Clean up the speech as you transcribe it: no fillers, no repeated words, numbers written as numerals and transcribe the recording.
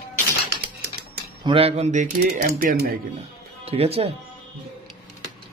আমরা এখন দেখি অ্যাম্পিয়ার নেয় কিনা, ঠিক আছে?